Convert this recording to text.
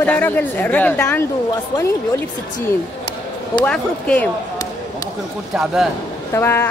ده الراجل ده عنده اسواني بيقول لي ب 60، هو اخره بكام؟ وممكن يكون تعبان. طب.